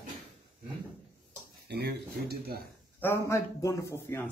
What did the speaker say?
And who did that? My wonderful fiance.